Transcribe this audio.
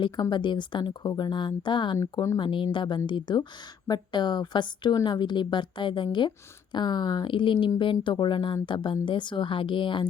ಮಾರಿಕಾಂಬ ದೇವಸ್ಥಾನಕ್ಕೆ ಹೋಗೋಣ ಅಂತ ಅಂದ್ಕೊಂಡು ಮನೆಯಿಂದ ಬಂದಿದ್ದು. ಬಟ್ ಫಸ್ಟು ನಾವಿಲ್ಲಿ ಬರ್ತಾ ಇದ್ದಂಗೆ ಇಲ್ಲಿ ನಿಂಬೆಹಣ್ಣು ತೊಗೊಳ್ಳೋಣ ಅಂತ ಬಂದೆ. ಸೊ ಹಾಗೆ.